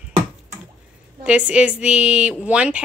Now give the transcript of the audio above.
This is the 1